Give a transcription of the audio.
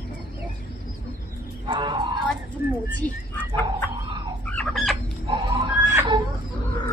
这是母鸡。